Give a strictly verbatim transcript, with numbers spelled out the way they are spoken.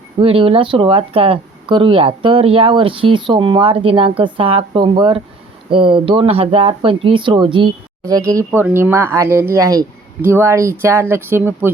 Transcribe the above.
व्हिडिओला सुरुवात का करूया. तर यावर्षी सोमवार दिनांक सहा ऑक्टोंबर दोन हजार पंचवीस रोजी कोजागिरी पौर्णिमा आलेली आहे. दिवाळीच्या लक्ष्मीपूजन.